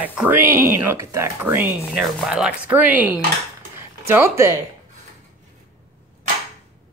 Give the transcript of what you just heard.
Green, look at that green. Everybody likes green, don't they?